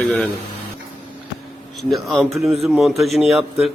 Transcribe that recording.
Görelim. Şimdi ampulümüzün montajını yaptık.